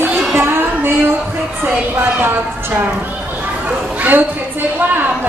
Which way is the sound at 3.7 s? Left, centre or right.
Right.